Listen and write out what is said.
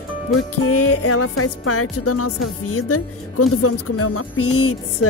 Porque ela faz parte da nossa vida quando vamos comer uma pizza.